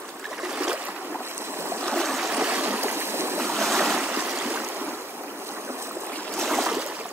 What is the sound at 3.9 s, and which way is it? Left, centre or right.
Stream, right.